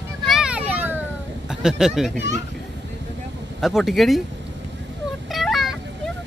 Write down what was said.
അത് പൊട്ടിക്കടി.